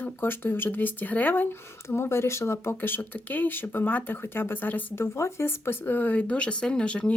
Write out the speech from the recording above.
Коштує вже 200 гривень, тому вирішила поки що такий, щоб мати хоча б зараз іду в офіс, дуже сильно жирні.